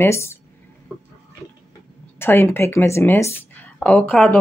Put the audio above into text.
Tahin pekmezimiz, avokado.